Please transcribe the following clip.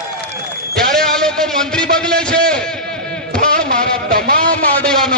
ત્યારે આ લોકો મંત્રી બદલે છે, પણ મારા તમામ આગેવાનો.